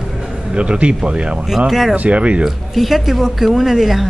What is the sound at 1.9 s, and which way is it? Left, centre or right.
Speech, right.